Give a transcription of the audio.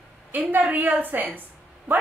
in the real sense. But